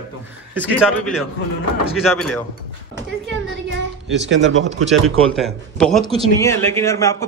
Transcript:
इसकी चाबी भी ले आओ, इसकी चाबी ले आओ। इसके अंदर क्या है? इसके अंदर बहुत कुछ है, अभी खोलते हैं। बहुत कुछ नहीं है लेकिन यार मैं आपको।